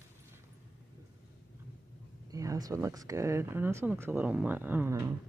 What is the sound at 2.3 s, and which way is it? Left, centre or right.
Speech, centre.